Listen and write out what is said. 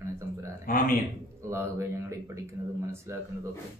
തമ്പുരാനെ. ആമീൻ. അള്ളാഹുവെ, ഞങ്ങൾ ഈ പഠിക്കുന്നതും മനസ്സിലാക്കുന്നതൊക്കെ.